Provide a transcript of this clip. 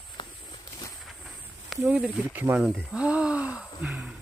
여기도 이렇게. 이렇게 많은데. 아.